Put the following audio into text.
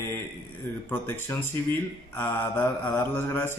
Protección Civil a dar las gracias.